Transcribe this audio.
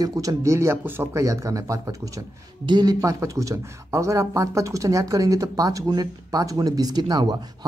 Question daily आपको सबका याद करना है, 5-5 question daily, 5-5 question. अगर आप 5-5 क्वेश्चन याद करेंगे तो 5 गुने 5 गुने 20 कितना हुआ?